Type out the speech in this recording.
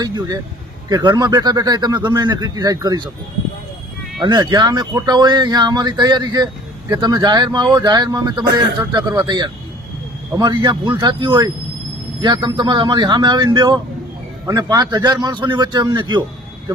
થઈ ગયું છે કે ઘરમાં બેઠા બેઠા તમે ગમે એને ક્રિટિસાઇઝ કરી શકો અને જ્યાં અમે ખોટા હોય ત્યાં અમારી તૈયારી છે કે તમે જાહેરમાં આવો, જાહેરમાં અમે તમારી ચર્ચા કરવા તૈયાર છીએ. અમારી જ્યાં ભૂલ થતી હોય ત્યાં તમે તમારે અમારી સામે આવીને બેહો અને 5000 માણસોની વચ્ચે અમને કહો. કે.